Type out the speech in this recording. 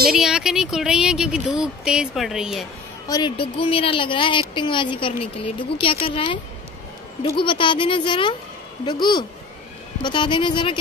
मेरी आंखें नहीं खुल रही हैं क्योंकि धूप तेज पड़ रही है। और ये डुग्गू मेरा लग रहा है एक्टिंग बाजी करने के लिए। डुग्गू क्या कर रहा है? डुग्गू बता देना जरा, डुग्गू बता देना जरा।